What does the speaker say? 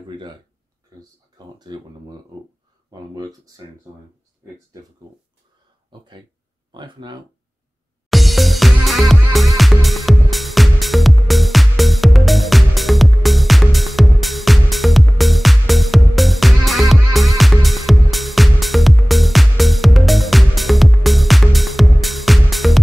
Every day, because I can't do it when I'm working at the same time. It's difficult. Okay, bye for now.